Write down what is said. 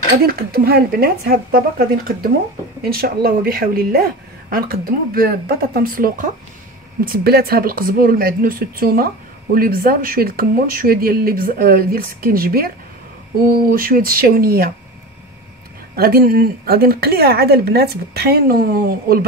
غادي نقدمها البنات هذا الطبق غادي نقدمه ان شاء الله وبحول الله، غنقدمه ببطاطا مسلوقة متبلاتها بالقزبور والمعدنوس والثومه والابزار وشوية الكمون، شوية ديال السكينجبير وشوية الشاونيه. غادي نقليها عاد البنات بالطحين.